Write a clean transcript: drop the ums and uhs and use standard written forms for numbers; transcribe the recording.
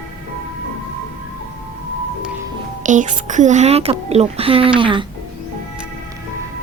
X คือ 5 กับลบ5นะคะ